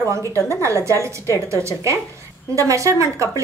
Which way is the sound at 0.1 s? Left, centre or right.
Right.